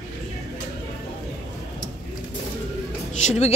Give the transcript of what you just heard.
Should we